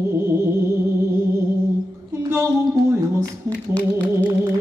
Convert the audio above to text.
Голубой лоскуток.